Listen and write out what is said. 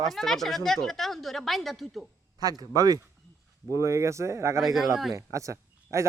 আস্তে কথাটা শুনতো। দেখলে তখন ধরে বাইন্দা থুইতো। থাক ভাবি, ভুল হয়ে গেছে, রাগারাগি করে লাভ নেই। আচ্ছা। এই।